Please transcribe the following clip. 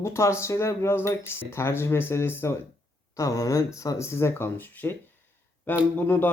Bu tarz şeyler biraz daha tercih meselesi, tamamen size kalmış bir şey. Ben bunu daha